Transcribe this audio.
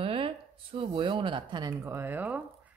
수 모형으로 나타낸 거예요.